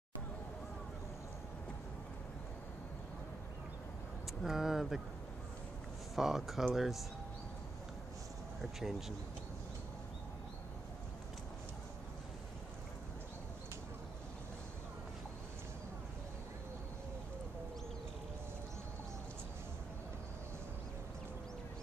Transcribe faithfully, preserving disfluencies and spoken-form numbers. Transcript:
Uh, the fall colors are changing.